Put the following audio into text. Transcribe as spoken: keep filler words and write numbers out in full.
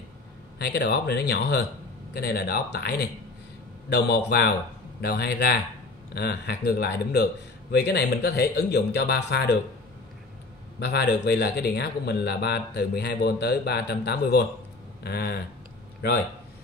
Hai cái đầu ốc này nó nhỏ hơn. Cái này là đầu ốc tải này. Đầu một vào, đầu hai ra. À, hoặc ngược lại cũng được. Vì cái này mình có thể ứng dụng cho ba pha được. Ba pha được vì là cái điện áp của mình là ba từ mười hai vôn tới ba trăm tám mươi vôn. À, rồi.